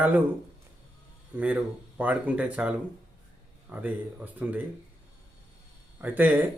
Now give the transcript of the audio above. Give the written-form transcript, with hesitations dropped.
మీరు పాడుకుంటే చాలు, అది వస్తుంది. అయితే.